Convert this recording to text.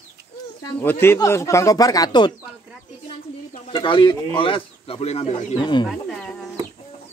Wedi terus Bang Kobar katut. Sekali oles nggak boleh ngambil lagi.